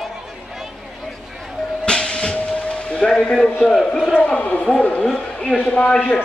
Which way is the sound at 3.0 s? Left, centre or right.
Centre.